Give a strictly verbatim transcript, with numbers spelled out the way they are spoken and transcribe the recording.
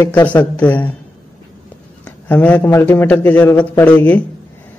कर सकते हैं। हमें एक मल्टीमीटर की ज़रूरत पड़ेगी।